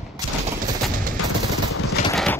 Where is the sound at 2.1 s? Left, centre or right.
Centre.